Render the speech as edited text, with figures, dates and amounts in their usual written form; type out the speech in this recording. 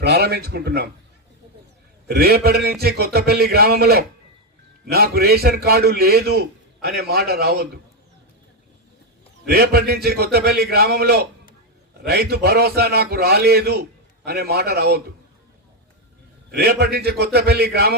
ప్రారంభించుకుంటున్నాం. రేపటి నుంచి కొత్తపల్లి గ్రామంలో నాకు రేషన్ కార్డు లేదు అనే మాట రావద్దు. రేపటి నుంచి కొత్తపల్లి గ్రామంలో రైతు భరోసా నాకు రాలేదు అనే మాట రావద్దు. రేపటి నుంచి కొత్తపల్లి గ్రామం.